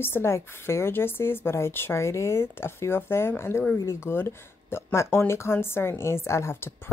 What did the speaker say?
Used to like flare dresses, but I tried it, a few of them, and they were really good. My only concern is I'll have to